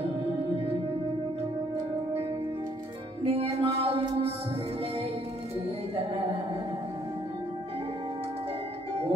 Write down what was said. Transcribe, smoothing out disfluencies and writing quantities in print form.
내 마음 설레입니다.